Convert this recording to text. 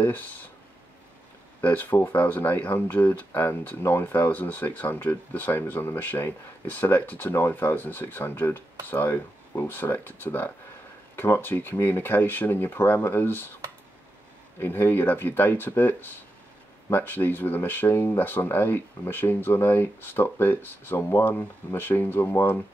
This, there's 4800 and 9600, the same as on the machine. It's selected to 9600, so we'll select it to that. Come up to your communication and your parameters. In here you'll have your data bits. Match these with the machine, that's on 8, the machine's on 8, stop bits, it's on 1, the machine's on 1.